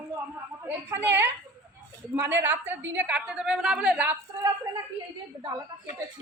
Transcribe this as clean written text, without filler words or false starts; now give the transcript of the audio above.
এখানে মানে রাত্রে দিনে কাটতে দেবে না বলে রাত্রে রাত্রে নাকি এই যে ডালাটা কেটেছে।